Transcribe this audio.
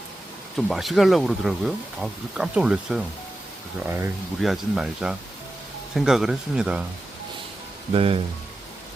좀 맛이 갈라고 그러더라고요. 아, 그래서 깜짝 놀랐어요. 그래서 아이, 무리하진 말자 생각을 했습니다. 네.